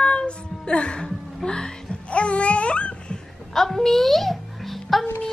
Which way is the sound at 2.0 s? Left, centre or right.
Left.